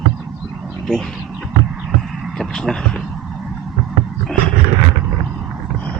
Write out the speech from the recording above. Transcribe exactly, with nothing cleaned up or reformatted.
Okay. Tapos na.